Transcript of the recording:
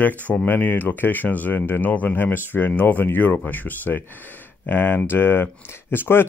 For many locations in the Northern Hemisphere, in Northern Europe, I should say. And it's quite